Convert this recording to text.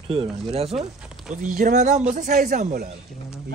4, mana ko'rasizmi? O'zi 20 dan bo'lsa 80 bo'ladi.